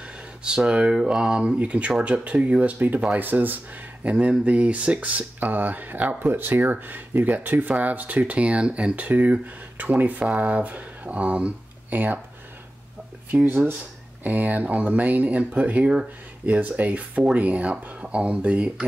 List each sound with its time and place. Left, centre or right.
0.4 s speech: centre
3.2 s speech: right
8.9 s speech: right
11.9 s speech: right
14.2 s speech: right